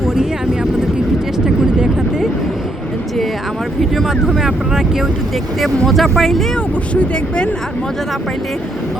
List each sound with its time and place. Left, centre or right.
0.0 s vehicle: centre
3.8 s speech: centre
5.5 s speech: centre
6.9 s speech: left